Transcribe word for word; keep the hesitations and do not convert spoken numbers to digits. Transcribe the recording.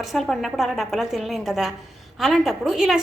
వర్షాలు పడినప్పుడు అలా డప్పలా తినలేం కదా, అలాంటప్పుడు ఇలా.